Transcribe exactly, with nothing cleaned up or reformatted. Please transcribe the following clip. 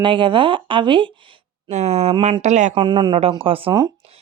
ఉన్నాయి కదా, అవి మంట లేకుండా ఉండడం కోసం.